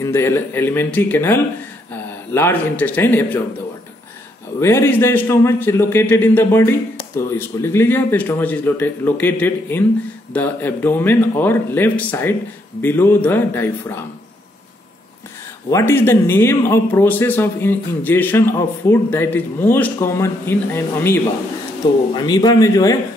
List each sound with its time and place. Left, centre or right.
0.0 s speech: centre
4.6 s speech: centre
15.7 s speech: centre